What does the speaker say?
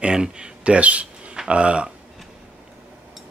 In this.